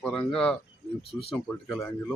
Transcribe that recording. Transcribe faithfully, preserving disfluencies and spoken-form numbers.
పరంగా మేము చూసాం పొలిటికల్ యాంగిల్లో.